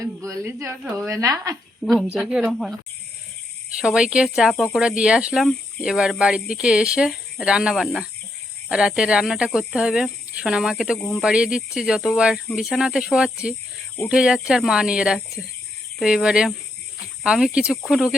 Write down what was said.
বলি যে হবে না। ঘুম চোখে এরকম হয়। সবাইকে চা পকোড়া দিয়ে আসলাম। এবার বাড়ির দিকে এসে রান্না বান্না, রাতের রান্নাটা করতে হবে। সোনামাকে তো ঘুম পাড়িয়ে দিচ্ছি, যতবার বিছানাতে শোয়াচ্ছি উঠে যাচ্ছে আর মা নিয়ে রাখছে। তো এবারে আমি কিছুক্ষণ ওকে